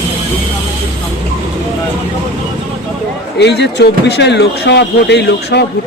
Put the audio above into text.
এই যে 24-এর লোকসভা ভোট, এই লোকসভা ভোট।